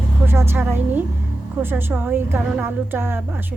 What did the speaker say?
খোসা ছাড়াইনি, খোসা সহই, কারণ আলুটা আসলে।